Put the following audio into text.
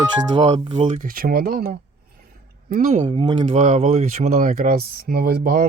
Два великих чемодана. Ну, мені два великих чемодана якраз на весь багаж.